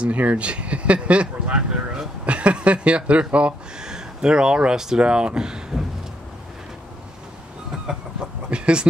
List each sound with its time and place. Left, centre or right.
0.0 s speech: right
3.8 s speech: centre
8.5 s a sound: right